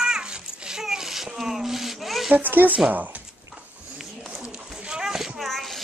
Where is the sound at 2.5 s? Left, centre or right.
Right.